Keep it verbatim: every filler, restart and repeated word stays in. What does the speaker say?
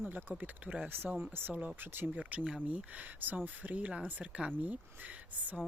Dla kobiet, które są solo przedsiębiorczyniami, są freelancerkami, są